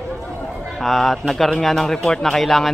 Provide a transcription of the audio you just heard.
At nagkaroon nga ng report na kailangan